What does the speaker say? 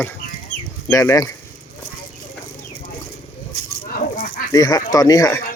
แดดแรง นี่ฮะ ตอนนี้ฮะ